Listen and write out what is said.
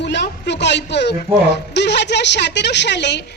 মূলক প্রকল্প। 2017 সালে।